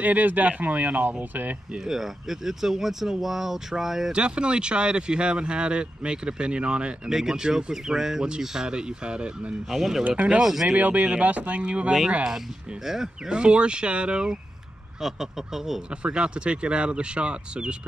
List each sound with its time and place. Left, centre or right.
0.0 s speech: right
1.9 s speech: centre
4.1 s speech: right
7.1 s speech: centre
9.7 s speech: centre
10.8 s speech: right
12.8 s speech: centre
13.3 s speech: right
15.0 s speech: centre
15.9 s speech: right